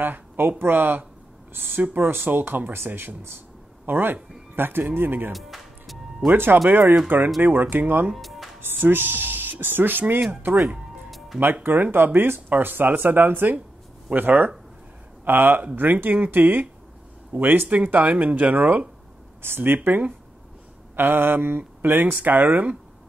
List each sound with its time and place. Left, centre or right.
0.0 s speech: right
5.3 s music: centre
6.3 s speech: right
8.2 s music: centre
8.5 s speech: right
11.1 s music: centre
11.6 s speech: right
19.4 s speech: right